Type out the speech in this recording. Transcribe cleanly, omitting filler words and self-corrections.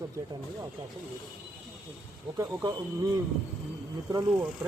చేయడానికి అవకాశం లేదు. ఒక మీ మిత్రులు.